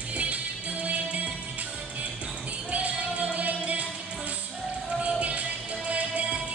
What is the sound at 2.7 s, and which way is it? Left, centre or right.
Music, right.